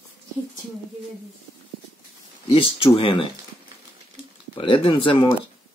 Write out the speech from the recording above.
इस चूहे ने बड़े दिन से मौज।